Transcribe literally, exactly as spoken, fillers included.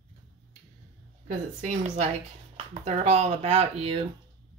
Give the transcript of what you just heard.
Because it seems like they're all about you.